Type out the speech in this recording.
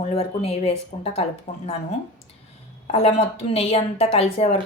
వరకు నెయ్యి వేసుకుంటా కలుపుకుంటున్నాను. అలా మొత్తం నెయ్యి అంతా కలిసే వరకు.